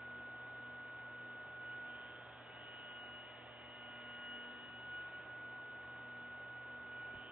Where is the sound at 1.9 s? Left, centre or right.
Centre.